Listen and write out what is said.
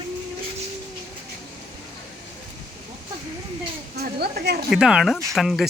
ഇതാണ്.